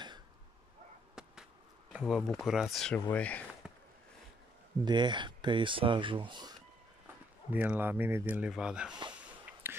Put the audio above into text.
Vă bucurați și voi de peisajul din la mine din livadă.